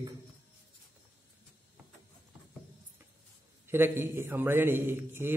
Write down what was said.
সেটা কি আমরা জানি, এ।